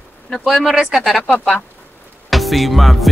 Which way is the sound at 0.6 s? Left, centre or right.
Centre.